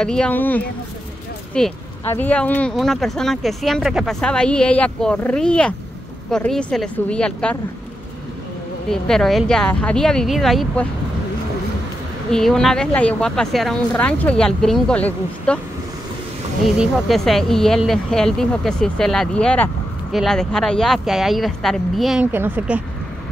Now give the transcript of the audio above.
Había una persona que siempre que pasaba ahí, ella corría, corría y se le subía al carro. Sí, pero él ya había vivido ahí, pues. Y una vez la llevó a pasear a un rancho y al gringo le gustó. Y dijo que él dijo que si se la diera, que la dejara allá, que allá iba a estar bien, que no sé qué.